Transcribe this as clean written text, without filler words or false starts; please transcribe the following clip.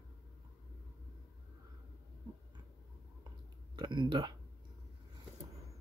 Ganda.